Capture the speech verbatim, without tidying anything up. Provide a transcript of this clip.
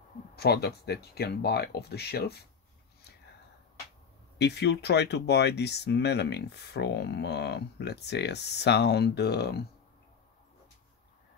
Products that you can buy off the shelf. If you try to buy this melamine from, uh, let's say, a sound um,